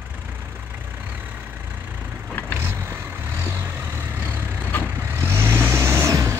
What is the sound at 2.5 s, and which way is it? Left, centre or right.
Vehicle, right.